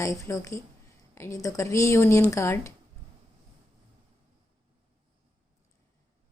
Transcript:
లైఫ్లోకి. అండ్ ఇది ఒక రీయూనియన్ కార్డ్.